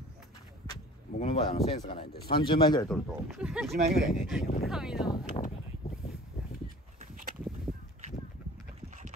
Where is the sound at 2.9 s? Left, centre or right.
Centre.